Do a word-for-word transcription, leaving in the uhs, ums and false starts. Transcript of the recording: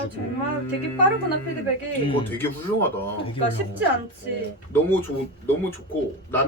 정말 되게 빠르구나, 피드백이. 그거 되게 훌륭하다. 그러니까 쉽지 않지. 너무 좋 너무 좋고 나는.